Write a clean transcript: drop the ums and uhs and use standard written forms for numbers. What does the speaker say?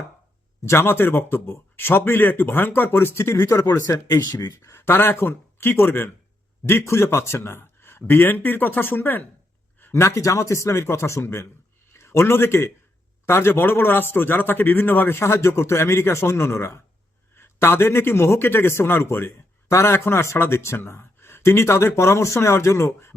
জামাতের বক্তব্য, সব মিলিয়ে একটি ভয়ঙ্কর পরিস্থিতির ভিতরে পড়েছেন এই শিবির। তারা এখন কি করবেন দিক খুঁজে পাচ্ছেন না। বিএনপির কথা শুনবেন নাকি জামাত ইসলামীর কথা শুনবেন? অন্যদিকে তার যে বড় বড় রাষ্ট্র যারা তাকে বিভিন্নভাবে সাহায্য করতো, আমেরিকা সহ অন্যান্যরা, তাদের নাকি মোহ কেটে গেছে ওনার উপরে, তারা এখন আর সাড়া দিচ্ছেন না। তিনি তাদের পরামর্শ নেওয়ার জন্য।